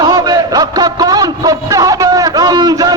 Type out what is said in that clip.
হবে। রক্ষা করুন, করতে হবে। রমজান।